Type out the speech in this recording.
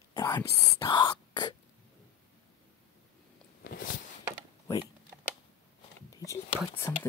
And I'm stuck. Wait. Did you just put something?